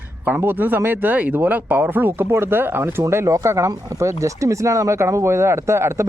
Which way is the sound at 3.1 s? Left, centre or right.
Right.